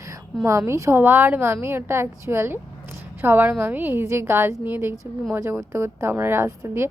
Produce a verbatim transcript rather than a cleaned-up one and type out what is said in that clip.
মামি, সবার মামি ওটা অ্যাকচুয়ালি সবার মামি। এই যে গাছ নিয়ে দেখছো কি মজা করতে করতে আমরা রাস্তা দিয়ে।